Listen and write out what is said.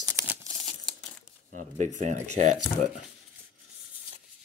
Not a big fan of cats, but.